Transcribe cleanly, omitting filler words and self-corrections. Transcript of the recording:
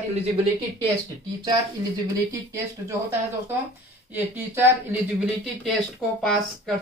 Eligibility test, teacher eligibility test जो होता है दोस्तों, ये teacher eligibility test को पास।